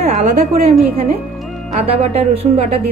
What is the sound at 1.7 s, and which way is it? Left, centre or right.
Speech, right.